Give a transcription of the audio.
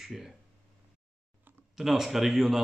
Trnavská regionálna.